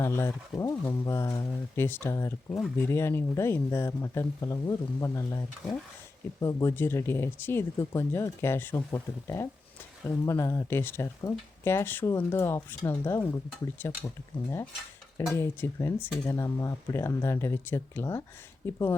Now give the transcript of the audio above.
நல்லாயிருக்கும், ரொம்ப டேஸ்ட்டாக இருக்கும். பிரியாணியோட இந்த மட்டன் பலவு ரொம்ப நல்லாயிருக்கும். இப்போ கொஜ்ஜு ரெடி ஆயிடுச்சு. இதுக்கு கொஞ்சம் கேஷும் போட்டுக்கிட்டேன். ரொம்ப டேஸ்ட்டாக இருக்கும். கேஷ்யூ வந்து ஆப்ஷனல் தான், உங்களுக்கு பிடிச்சா போட்டுக்கோங்க. ரெடி ஆயிடுச்சு ஃப்ரெண்ட்ஸ். இதை நம்ம அப்படி அந்தாண்ட வச்சுக்கலாம். இப்போ.